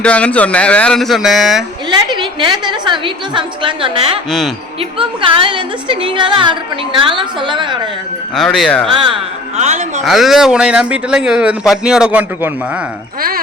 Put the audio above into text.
வாங்கன்னு சொன்னேன், வேற என்ன சொன்னேன்? இல்லாட்டி நேத்து என்ன சொன்ன, வீட்டுல சமைச்சுக்கலாம்னு சொன்னேன். இப்போ காலையில எழுந்திரிச்சிட்டு நீங்களா தான் ஆர்டர் பண்ணீங்க, நான்லாம் சொல்லவே கிடையாது. அப்படியா? ஆளு. அதுதான் உன்னை நம்பிட்டுலாம் இங்க வந்து பட்னியோட உட்காந்துருக்கோணுமா?